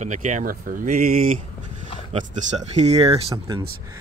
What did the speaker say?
And the camera for me. What's this up here? Something's